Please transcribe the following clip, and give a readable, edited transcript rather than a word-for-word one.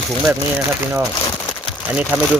ถุงแบบนี้นะครับพี่น้อง อันนี้ทำให้ดู